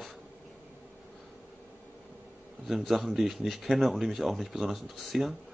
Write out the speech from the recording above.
Sind Sachen, die ich nicht kenne und die mich auch nicht besonders interessieren.